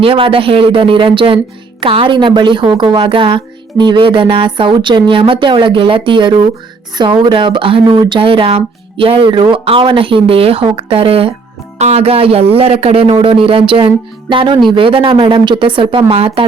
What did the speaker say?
ಧನ್ಯವಾದ ಹೇಳಿದ ನಿರಂಜನ್ ಕಾರಿನ ಬಳಿ ಹೋಗುವಾಗ ನಿವೇದನ, ಸೌಜನ್ಯ ಮತ್ತೆ ಅವಳ ಗೆಳತಿಯರು ಸೌರಭ್, ಅನು, ಜಯರಾಮ್ ಎಲ್ರೂ ಅವನ ಹಿಂದೆಯೇ ಹೋಗ್ತಾರೆ. ಆಗ ಎಲ್ಲರ ಕಡೆ ನೋಡೋ ನಿರಂಜನ್, ನಾನು ನಿವೇದನಾ ಮೇಡಮ್ ಜೊತೆ ಸ್ವಲ್ಪ.